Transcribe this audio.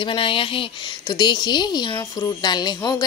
बनाया है। तो देखिए यहाँ फ्रूट डालने हो गए।